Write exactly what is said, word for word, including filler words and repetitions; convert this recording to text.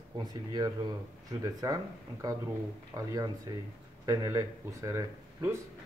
Consilier județean în cadrul alianței P N L U S R Plus.